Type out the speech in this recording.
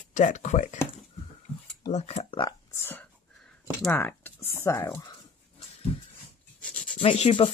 Dead quick. Look at that. Right, so make sure you buff